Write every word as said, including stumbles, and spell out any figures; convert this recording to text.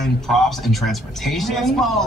Props and transportation.